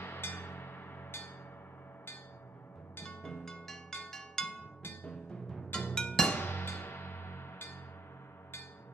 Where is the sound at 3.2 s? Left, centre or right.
Centre.